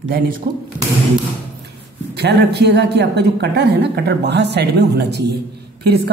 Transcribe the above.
Then इसको ख्याल रखिएगा कि आपका जो कटर है ना, कटर बाहर साइड में होना चाहिए। फिर इसका।